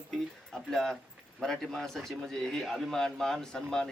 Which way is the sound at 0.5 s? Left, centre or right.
Centre.